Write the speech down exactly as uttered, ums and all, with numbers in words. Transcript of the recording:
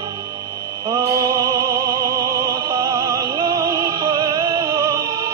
Ở ta ngóng quê hương.